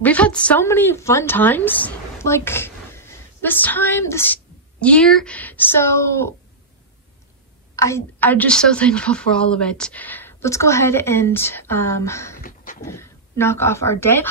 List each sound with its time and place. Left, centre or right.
0.0 s a woman's voice: centre
7.7 s a woman's voice: centre
12.4 s beatboxing: left
12.8 s speech: centre